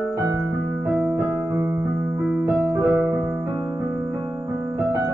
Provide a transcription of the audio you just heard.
(no speech)